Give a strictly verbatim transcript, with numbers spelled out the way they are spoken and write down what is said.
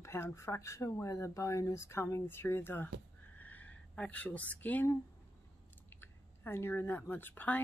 Compound fracture where the bone is coming through the actual skin and you're in that much pain.